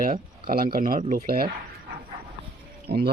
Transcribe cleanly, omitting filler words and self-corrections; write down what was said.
কালাঙ্কা নর, লো ফ্লায়ার।